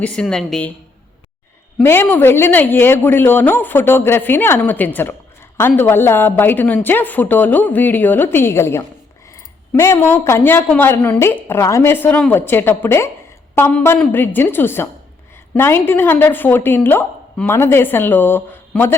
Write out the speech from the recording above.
ముగిసిందండి. మేము వెళ్ళిన ఏ గుడిలోనూ ఫోటోగ్రఫీని అనుమతించరు. అందువల్ల బయట నుంచే ఫోటోలు, వీడియోలు తీయగలిగాం. మేము కన్యాకుమారి నుండి రామేశ్వరం వచ్చేటప్పుడే పంబన్ బ్రిడ్జిని చూసాం. 1914లో మన దేశంలో మొదటి